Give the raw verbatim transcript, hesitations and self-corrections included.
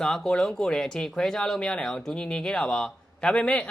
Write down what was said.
ကိုယ်လုံးကိုယ်ထည်အထိခွဲခြားလို့မရနိုင်အောင်တူညီနေခဲ့တာပါ။ဒါပေမဲ့